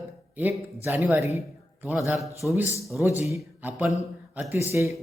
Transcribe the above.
1 जानेवारी 2024 रोजी आपण अतिशय.